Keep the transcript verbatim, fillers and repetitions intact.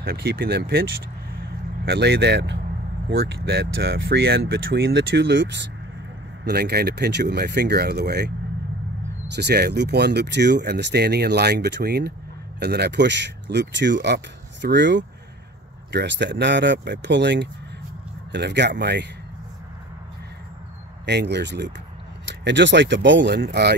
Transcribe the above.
I'm keeping them pinched. I lay that work, that uh, free end between the two loops, then I can kind of pinch it with my finger out of the way. So see, I loop one, loop two, and the standing end lying between, and then I push loop two up through, dress that knot up by pulling, and I've got my angler's loop. And just like the bowline, uh,